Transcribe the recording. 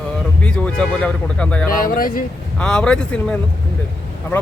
Review ചോദിച്ചാൽ പോലും അവർ കൊടുക്കാൻ തയ്യാറാവുന്നില്ല. ആവറേജ് സിനിമയൊന്നും ഉണ്ട്. നമ്മളെ.